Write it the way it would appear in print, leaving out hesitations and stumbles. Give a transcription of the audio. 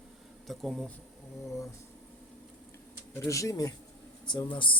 В такому режимі. Це у нас.